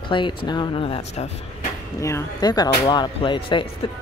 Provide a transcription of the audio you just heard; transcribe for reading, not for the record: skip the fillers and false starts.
Plates, no, none of that stuff. Yeah, they've got a lot of plates.